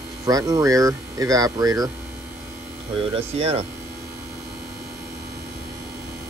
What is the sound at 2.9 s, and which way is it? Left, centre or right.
Speech, right.